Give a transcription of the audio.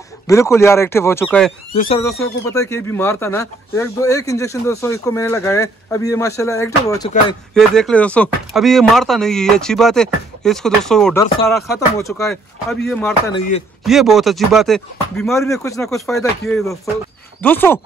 बिल्कुल यार एक्टिव हो चुका है। दूसरा दोस्तों आपको पता है कि ये बीमार था ना, एक इंजेक्शन दोस्तों इसको मैंने लगाया है, अभी ये माशाल्लाह एक्टिव हो चुका है। ये देख ले दोस्तों, अभी ये मारता नहीं है, ये अच्छी बात है। इसको दोस्तों वो डर सारा खत्म हो चुका है, अभी ये मारता नहीं है, ये बहुत अच्छी बात है। बीमारी ने कुछ ना कुछ फायदा किया है दोस्तों। दोस्तों।